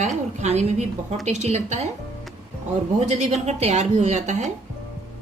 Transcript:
और खाने में भी बहुत टेस्टी लगता है और बहुत जल्दी बनकर तैयार भी हो जाता है।